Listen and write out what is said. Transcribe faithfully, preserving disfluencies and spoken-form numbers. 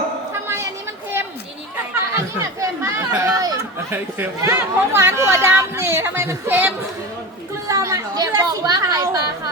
ทำไมอันนี้มันเค็ม อันนี้น่ะเค็มมากเลย ของหวานถั่วดำนี่ทำไมมันเค็ม เกลือมัน เดี๋ยวบอกว่าไข่ปลา